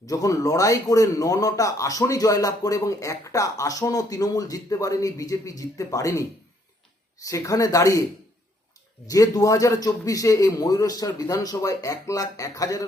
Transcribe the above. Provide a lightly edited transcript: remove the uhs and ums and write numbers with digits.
যখন লড়াই করে 9টা আসনই জয়লাভ করে এবং একটা আসনও তৃণমূল জিততে পারেনি, বিজেপি জিততে পারেনি, সেখানে দাঁড়িয়ে যে 2024-এ এই ময়ূরেশ্বর বিধানসভায় 1,01,000-এর